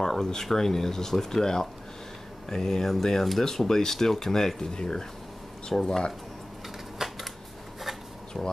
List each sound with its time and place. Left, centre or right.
0.0 s speech: centre
7.0 s a sound: centre
8.3 s speech: centre